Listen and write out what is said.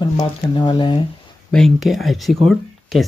अपन बात करने वाले हैं बैंक के IFSC code कैसे।